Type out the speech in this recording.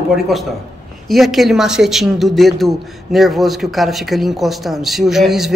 Pode encostar. E aquele macetinho do dedo nervoso que o cara fica ali encostando? Se o juiz vê.